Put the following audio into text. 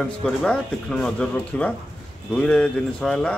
କରିବା, ତୀକ୍ଷ୍ଣ ନଜର ରଖିବା। ଦୁଇରେ ଜିନିଷ ହେଲା।